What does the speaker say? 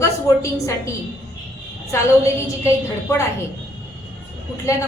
Bogus वोटिंगसाठी चालवलेली जी काही धडपड आहे, कुठल्या ना.